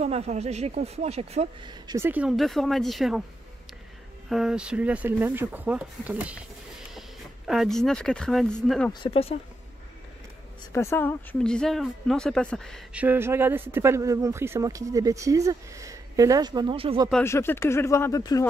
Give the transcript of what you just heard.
Formats. Enfin, je les confonds à chaque fois. Je sais qu'ils ont deux formats différents. Celui-là, c'est le même, je crois. Attendez. À 19,99. Non, c'est pas ça. C'est pas ça, hein. Je me disais. Hein. Non, c'est pas ça. Je regardais, c'était pas le bon prix, c'est moi qui dis des bêtises. Et là, non, je le vois pas. Peut-être que je vais le voir un peu plus loin.